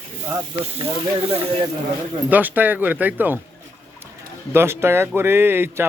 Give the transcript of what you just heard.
10 টাকা করে, তাই তো? 10 টাকা করে এই চা।